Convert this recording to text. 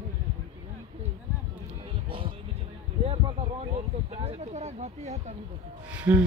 गति है तभी।